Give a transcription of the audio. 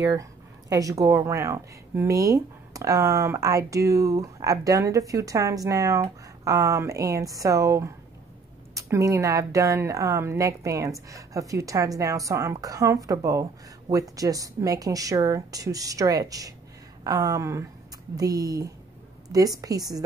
As you go around. Me, I've done it a few times now, and so meaning I've done neckbands a few times now, so I'm comfortable with just making sure to stretch this piece is.